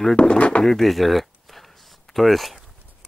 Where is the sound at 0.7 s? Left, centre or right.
Centre.